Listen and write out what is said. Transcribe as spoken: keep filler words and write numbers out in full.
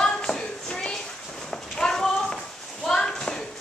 One, two, three. One more. One, two.